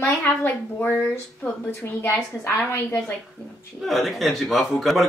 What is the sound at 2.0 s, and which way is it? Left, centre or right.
A woman's voice, left.